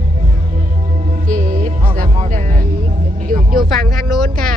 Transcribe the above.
เจ็บสำใด อยู่ฝั่งทางโน้นค่ะ